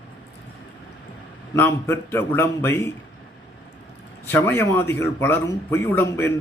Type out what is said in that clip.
நாம் பெற்ற உடம்பை சமயவாதிகள் பலரும் பொய்யுடம்பு.